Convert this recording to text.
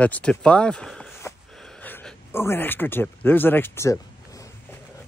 That's tip 5. Oh, an extra tip. There's an extra tip.